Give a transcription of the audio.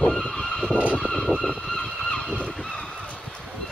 (no speech)